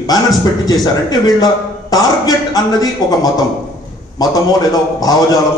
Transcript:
Banners పెట్టి చేశారంటే వీళ్ళ టార్గెట్ అన్నది ఒక మతమో లేదా ఒక భావజాలమో.